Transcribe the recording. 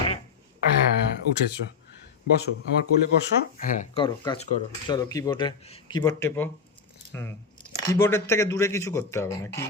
হ্যাঁ উঠেছো, বসো আমার কোলে বসো। হ্যাঁ করো, কাজ করো, চলো কিবোর্ড টেপো। কিবোর্ডের থেকে দূরে কিছু করতে হবে না।